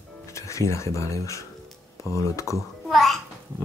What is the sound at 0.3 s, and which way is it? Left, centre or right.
Music, left.